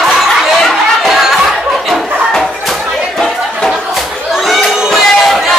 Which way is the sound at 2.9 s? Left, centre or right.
Centre.